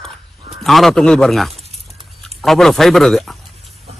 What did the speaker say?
நாரா தொங்குது பாருங்க, அவ்வளோ ஃபைபர் அது.